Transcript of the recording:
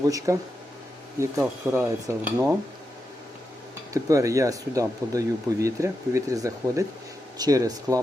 Трубочка, яка впирається в дно. Тепер я сюди подаю повітря, повітря заходить через клапан.